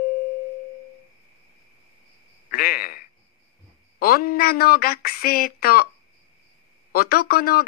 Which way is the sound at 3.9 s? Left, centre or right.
Left.